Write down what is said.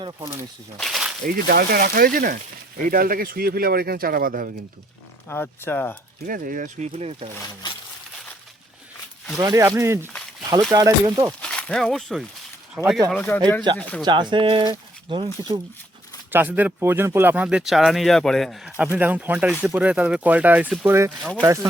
ফলন এসছে সব। এই যে ডালটা রাখা হয়েছে না, এই ডালটাকে শুয়ে ফেলে আবার এখানে চারা বাঁধা হবে কিন্তু। আচ্ছা। ঠিক আছে, এই শুয়ে ফেলে চারা বাঁধা হবে। মোটামুটি আপনি ভালো চারাটা দিবেন তো? হ্যাঁ অবশ্যই, সবাইকে ভালো চারা এই দেওয়ার চেষ্টা করতে হবে। চাষে ধরুন কিছু চাষিদের প্রয়োজন পড়লে আপনাদের চারা নিয়ে যাওয়ার পরে আপনি যখন ফোনটা রিসিভ করে তাদের কলটা রিসিভ করে তাদের।